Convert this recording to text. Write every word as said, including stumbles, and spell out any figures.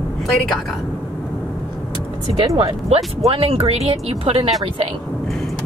Lady Gaga. It's a good one. What's one ingredient you put in everything?